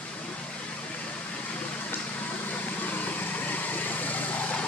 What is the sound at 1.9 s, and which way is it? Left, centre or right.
Vehicle, left.